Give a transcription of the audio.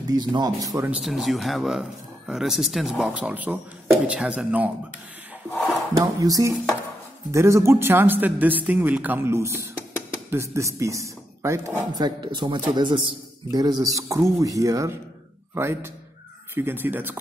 These knobs, for instance, you have a resistance box also, which has a knob. Now you see, there is a good chance that this thing will come loose, this piece, right? In fact, so much so there is a screw here, right? If you can see that